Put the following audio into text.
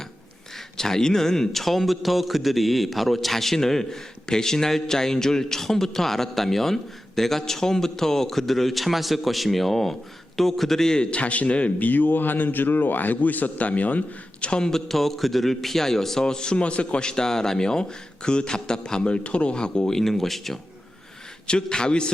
자, 이는 처음부터 그들이 바로 자신을 배신할 자인 줄 처음부터 알았다면 내가 처음부터 그들을 참았을 것이며 또 그들이 자신을 미워하는 줄로 알고 있었다면 처음부터 그들을 피하여서 숨었을 것이다 라며 그 답답함을 토로하고 있는 것이죠. 즉 다윗은